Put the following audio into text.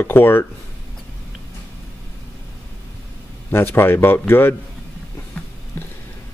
A quart. That's probably about good.